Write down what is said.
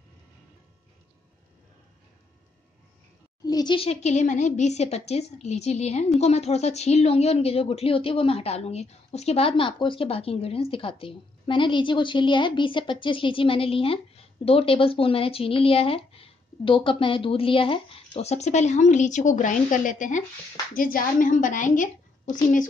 लीची शेक के लिए मैंने 20 से 25 लीची ली है। इनको मैं थोड़ा सा छील लूँगी और उनकी जो गुठली होती है वो मैं हटा लूँगी। उसके बाद मैं आपको इसके बाकी इंग्रेडिएंट्स दिखाती हूँ। मैंने लीची को छील लिया है। 20 से 25 लीची मैंने ली है। 2 टेबल स्पून मैंने चीनी लिया है। 2 कप मैंने दूध लिया है। तो सबसे पहले हम लीची को ग्राइंड कर लेते हैं। जिस जार में हम बनाएंगे उसी में।